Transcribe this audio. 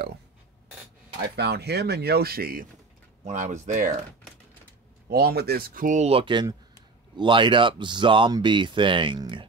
I found him and Yoshi when I was there, along with this cool looking light up zombie thing.